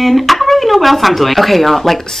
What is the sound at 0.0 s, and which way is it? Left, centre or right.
Speech, centre.